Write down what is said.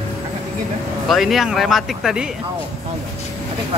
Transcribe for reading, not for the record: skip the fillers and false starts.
Agak dingin ya. Kalau ini yang rematik tadi? Oh,